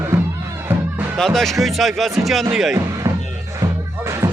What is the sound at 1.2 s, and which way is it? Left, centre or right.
Speech, centre.